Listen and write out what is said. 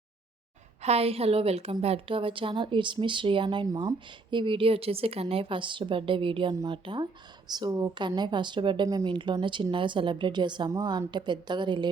Hi, hello, welcome back to our channel. It's me Shriya nine mom. ఈ video వచ్చేసి Kannayya first birthday video అనమాట. So Kannayya first birthday మేము ఇంట్లోనే చిన్నగా celebrate చేసాము. అంటే పెద్దగా.